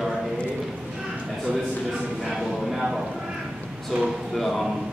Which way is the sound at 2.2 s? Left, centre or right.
Centre.